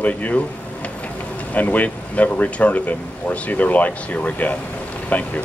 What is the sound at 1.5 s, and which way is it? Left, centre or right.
Speech, left.